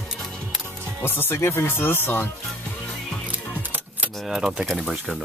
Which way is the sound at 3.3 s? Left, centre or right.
Right.